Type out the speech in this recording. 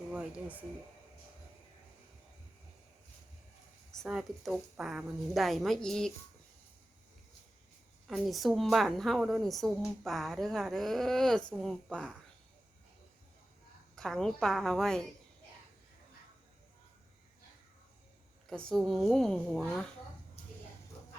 ไว้จังซี่ ซายไปตกปลามันนี่ได้มาอีก อันนี้ซุ่มบ้านเฮาเด้อนี่ซุ่มป่าเด้อค่ะเด้อซุ่มป่า ขังปลาไว้ กระซุ่มงุ้มหัว